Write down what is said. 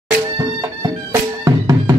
(no speech)